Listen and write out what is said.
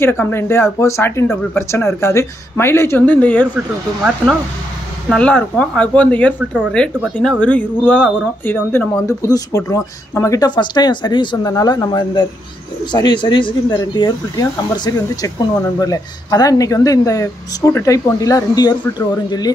Complaint, அது போக சாட்டின் double பிரச்சனை இருக்காது. மைலேஜ் வந்து இந்த ஏர் ஃபில்டருக்கு மாற்றினா நல்லாயிருக்கும். அது போக இந்த ஏர் ஃபில்டரோட ரேட்டு பார்த்தீங்கன்னா வெறும் 20 ரூபா தான் வரும். இதை வந்து நம்ம வந்து புதுசு போட்டுருவோம். நம்மக்கிட்ட first time service வந்தனால நம்ம இந்த சர்வீஸுக்கு இந்த ரெண்டு ஏர் ஃபில்டரையும் கம்பல்சரி வந்து செக் பண்ணுவோம் நண்பர்களே. அதான் இன்றைக்கி வந்து இந்த ஸ்கூட்டர் டைப் வண்டியில் ரெண்டு ஏர் ஃபில்டர் வரும்னு சொல்லி.